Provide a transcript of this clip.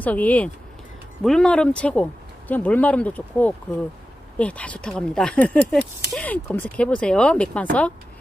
석이 물마름 최고. 그냥 물마름도 좋고 예, 다 좋다고 합니다. 검색해보세요. 맥반석.